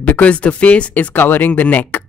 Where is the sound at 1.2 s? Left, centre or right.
Left.